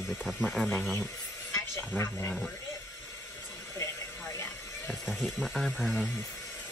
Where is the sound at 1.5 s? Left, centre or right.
Left.